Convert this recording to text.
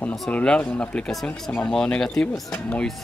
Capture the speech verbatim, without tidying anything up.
Celular, una aplicación que se llama Modo Negativo, es muy